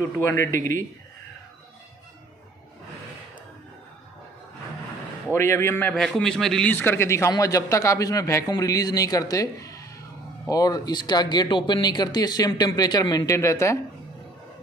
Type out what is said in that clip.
To 200 degree. और ये अभी मैं वैक्यूम इसमें रिलीज़ करके दिखाऊंगा। जब तक आप इसमें वैक्यूम रिलीज़ नहीं करते और इसका गेट ओपन नहीं करते, ये same temperature maintain रहता है।